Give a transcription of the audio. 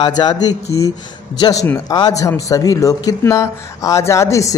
आज़ादी की जश्न आज हम सभी लोग कितना आज़ादी से।